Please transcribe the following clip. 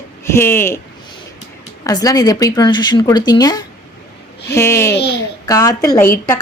ஹே. Azlan, இது எப்படி pronunciation கொடுத்தீங்க? ஹே. காற்று லைட்டாக.